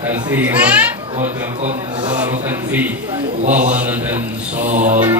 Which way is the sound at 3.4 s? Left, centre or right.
Right.